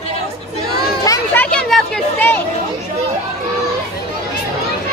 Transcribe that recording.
10 seconds, Oscar, stay.